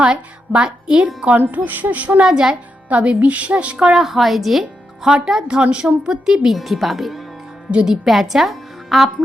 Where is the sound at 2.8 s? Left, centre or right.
Right.